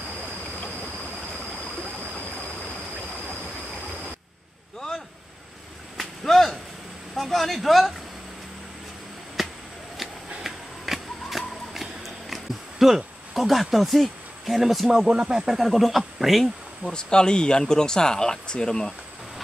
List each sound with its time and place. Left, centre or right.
5.9 s whip: centre
7.2 s speech: centre
9.4 s a sound: centre
15.0 s speech: centre
15.6 s speech: centre
16.8 s speech: centre